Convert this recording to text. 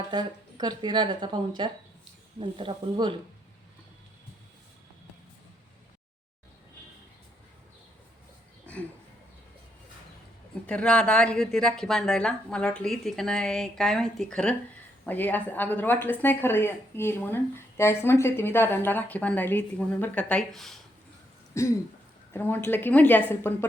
आता करते राधाचा पाहुणचार, नंतर आपण बोलू. तर राधा आली होती राखी बांधायला. मला वाटलं येते का नाही काय माहिती खरं, म्हणजे असं अगोदर वाटलंच नाही खरं येईल म्हणून. त्यावेळेस म्हटले होते मी दादांना राखी बांधायला येते म्हणून बरं का ताई. तर म्हटलं की म्हणली असेल पण.